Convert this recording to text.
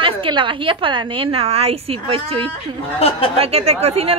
Es que la vajilla es para la nena. Ay, sí, pues, Chuy. Para que te cocine.